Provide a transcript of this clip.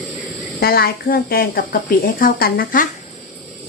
ละลายเครื่องแกงกับกะปิให้เข้ากันนะคะ